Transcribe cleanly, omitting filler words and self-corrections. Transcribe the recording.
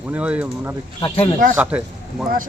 উনি ওই ওনার কাঠে।